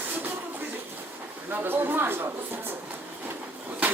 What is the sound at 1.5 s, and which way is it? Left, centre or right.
Speech, right.